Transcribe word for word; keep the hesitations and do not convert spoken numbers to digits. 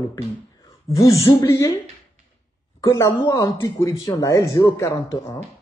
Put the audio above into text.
Le pays. Vous oubliez que la loi anticorruption, la L zéro quarante et un,